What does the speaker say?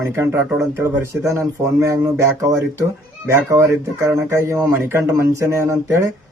ಮಣಿಕಂಠ ರಾಠೋಡ್ ಅಂತೇಳಿ ಬರ್ಸಿದ. ನನ್ನ phone ಮ್ಯಾಗ್ನು back cover ಇತ್ತು. ಬ್ಯಾಕ್ ಕವರ್ ಇದ್ದ ಕಾರಣಕ್ಕಾಗಿ ಇವ ಮಣಿಕಂಠ ಮನುಷ್ಯನೇ ಏನಂತೇಳಿ.